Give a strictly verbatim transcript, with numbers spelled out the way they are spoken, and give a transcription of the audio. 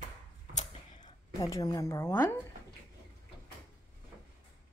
Bedroom number one.